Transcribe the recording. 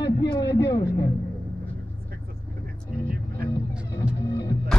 Смелая девушка.